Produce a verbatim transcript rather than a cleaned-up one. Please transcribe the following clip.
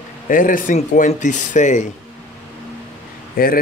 R cincuenta y seis. R.